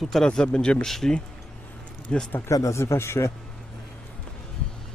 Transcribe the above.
Tu teraz będziemy szli. Jest taka, nazywa się.